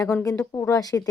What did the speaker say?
এখন কিন্তু পুরো শীতে।